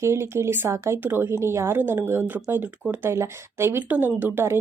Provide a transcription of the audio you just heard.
ಕೇಳಿ ಕೇಳಿ ಸಾಕಾಯಿತು ರೋಹಿಣಿ, ಯಾರೂ ನನಗೆ 1 ರೂಪಾಯಿ ದುಡ್ಡು ಕೊಡ್ತಾ ಇಲ್ಲ, ದಯವಿಟ್ಟು ನಂಗೆ ದುಡ್ಡು ಅರೇಂಜ್.